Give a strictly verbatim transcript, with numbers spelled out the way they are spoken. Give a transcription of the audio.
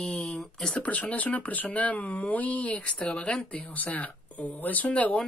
Esta persona es una persona muy extravagante, o sea, o es un dragón.